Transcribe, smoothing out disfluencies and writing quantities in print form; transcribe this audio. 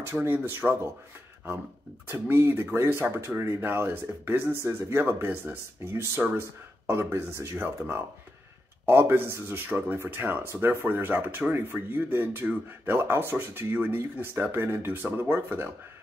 Opportunity in the struggle. To me, the greatest opportunity now is if you have a business and you service other businesses, you help them out. All businesses are struggling for talent. So therefore, there's opportunity for you then to, they'll outsource it to you, and then you can step in and do some of the work for them.